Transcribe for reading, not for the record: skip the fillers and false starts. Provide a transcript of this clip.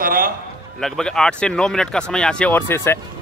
लगभग 8 से 9 मिनट का समय यहाँ से और शेष है।